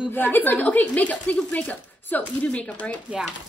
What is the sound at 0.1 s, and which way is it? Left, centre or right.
Speech, left.